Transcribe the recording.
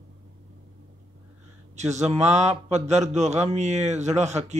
چې زما په درد و غم یې زړه.